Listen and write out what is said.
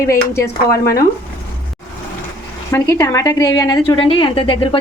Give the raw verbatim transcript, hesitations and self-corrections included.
వేయించేసుకోవాలి మనం. మనకి టమాటా గ్రేవీ అనేది చూడండి ఎంత దగ్గరకు.